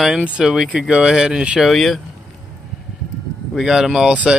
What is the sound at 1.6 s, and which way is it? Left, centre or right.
Speech, centre.